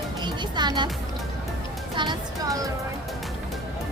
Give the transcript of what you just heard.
এই যে সানাস, সানাস স্ট্রলার।